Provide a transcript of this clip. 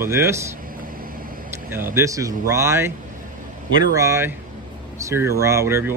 Of this. This is rye, winter rye, cereal rye, whatever you